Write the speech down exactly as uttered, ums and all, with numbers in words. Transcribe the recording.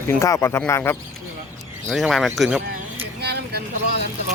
กินข้าวก่อนทำงานครับ อันนี้ทำงานกลางคืนครับ งานกันทะเลาะกันตลอด.